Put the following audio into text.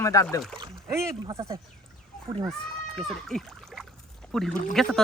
দাঁত দেও। এই মাছ আছে, পুঁটি মাছ গেছে রে, এই পুঁটি গেছে তো।